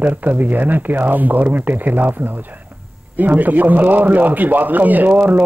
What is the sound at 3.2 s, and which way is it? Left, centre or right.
A man's voice, right.